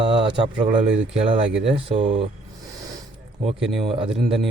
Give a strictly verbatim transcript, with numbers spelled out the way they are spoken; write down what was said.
ಚಾಪ್ಟರ್ಗಳಲ್ಲೂ ಇದು ಕೇಳಲಾಗಿದೆ. So okay, ನೀವು ಅದರಿಂದ ನೀವು.